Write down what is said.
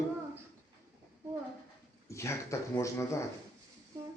Як так можна дати?